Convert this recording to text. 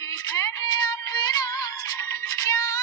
घर अपना। क्या।